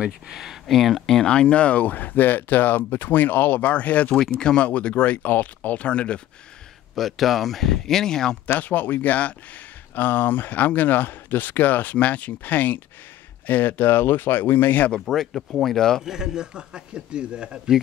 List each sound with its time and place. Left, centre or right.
0.3 s speech: centre
0.7 s speech: centre
1.0 s speech: centre
1.3 s speech: left
4.2 s speech: centre
4.6 s speech: left
7.0 s speech: centre
8.5 s speech: left
9.9 s speech: left
15.0 s speech: centre
16.0 s a man's voice: centre